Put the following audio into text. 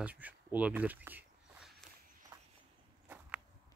Açmış olabilirdik.